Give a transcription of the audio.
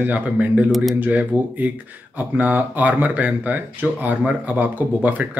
जहाँ पे मैंडलोरियन जो है वो एक अपना आर्मर पहनता है, जो आर्मर अब आपको बोबा फेट का